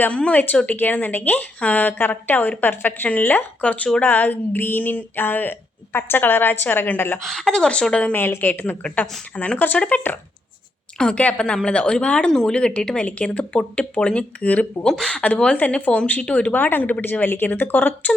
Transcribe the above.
Gum വെച്ച് ഒട്ടിക്കുകയാണെന്നുണ്ടെങ്കിൽ correct ആ ഒരു പെർഫെക്ഷനിൽ കുറച്ചുകൂടെ ആ ഗ്രീനിൻ പച്ച കളർ ആ ചിറകുണ്ടല്ലോ, അത് കുറച്ചുകൂടെ ഒന്ന് മേലേക്കായിട്ട് നിൽക്കും കേട്ടോ. അതാണ് കുറച്ചുകൂടെ ബെറ്റർ. ഓക്കെ, അപ്പം നമ്മളിത് ഒരുപാട് നൂല് കെട്ടിയിട്ട് വലിക്കരുത്, പൊട്ടിപ്പൊളിഞ്ഞ് കീറിപ്പോകും. അതുപോലെ തന്നെ ഫോം ഷീറ്റ് ഒരുപാട് അങ്ങോട്ട് പിടിച്ച് വലിക്കരുത്, കുറച്ച്.